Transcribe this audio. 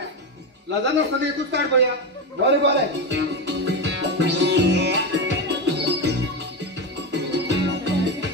लजानासतना एकूच काड पळया. बरें बरें.